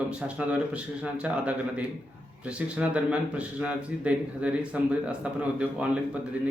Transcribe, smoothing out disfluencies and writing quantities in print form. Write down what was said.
शासनाद्वारे प्रशिक्षणाच्या अदा करण्यात येईल. प्रशिक्षणादरम्यान प्रशिक्षणार्थी दैनिक हजेरी संबंधित आस्थापना उद्योग ऑनलाईन पद्धतीने.